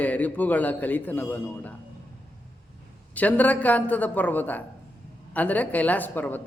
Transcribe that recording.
ರಿಪುಗಳ ಕಲಿತನವ ನೋಡ. ಚಂದ್ರಕಾಂತದ ಪರ್ವತ ಅಂದರೆ ಕೈಲಾಸ ಪರ್ವತ.